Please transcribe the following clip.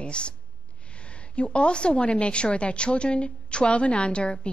You also want to make sure that children 12 and under be